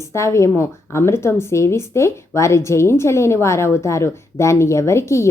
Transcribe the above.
ఇస్తావేమో. అమృతం సేవిస్తే వారు జయించలేని వారవుతారు. దాన్ని ఎవరికీ